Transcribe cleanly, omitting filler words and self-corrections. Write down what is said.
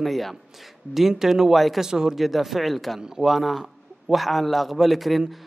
Diinteennu waa ay kasoo horjeedaa ficilkan, waana wax aan la aqbali karin.